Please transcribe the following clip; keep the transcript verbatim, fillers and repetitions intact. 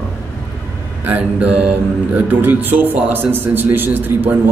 And um, total so far since the installation is three point one.